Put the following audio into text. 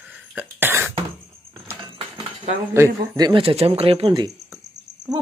Ndek mah jajam krepo ndi?